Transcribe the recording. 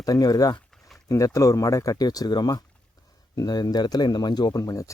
தண்ணி வருதா? இந்த இடத்துல ஒரு மடை கட்டி வச்சுருக்கிறோமா? இந்த இடத்துல இந்த மஞ்சு ஓப்பன் பண்ணி வச்சு.